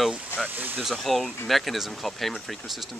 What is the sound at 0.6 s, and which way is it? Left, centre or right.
Speech, right.